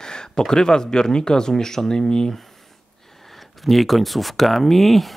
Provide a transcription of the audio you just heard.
Pokrywa zbiornika z umieszczonymi w niej końcówkami.